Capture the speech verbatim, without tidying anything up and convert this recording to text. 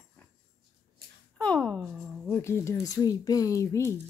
Oh, look at those sweet baby.